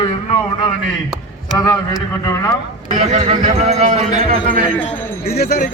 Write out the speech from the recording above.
ఎన్నో ఉండాలని సదా వేడుకుంటూ ఉన్నాం.